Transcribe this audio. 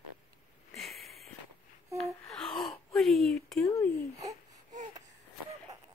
What are you doing?